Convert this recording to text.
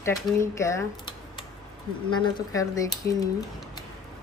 Technique है, मैंने तो खैर देखी नहीं।